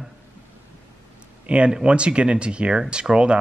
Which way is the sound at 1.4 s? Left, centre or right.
Right.